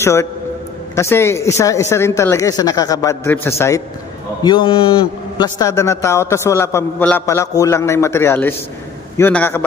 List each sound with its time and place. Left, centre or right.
0.0 s a man's voice: centre